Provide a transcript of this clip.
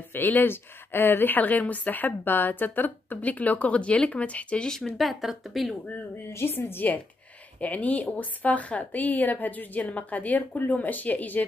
في علاج الريحة الغير مستحبة، تترطب لك le corps ديالك، ما تحتاجيش من بعد ترطبي الجسم ديالك. يعني وصفه خطيرة بهاد جوج ديال المقادير، كلهم أشياء إيجابية.